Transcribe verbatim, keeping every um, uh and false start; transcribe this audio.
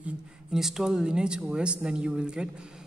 Install Lineage O S, then you will get.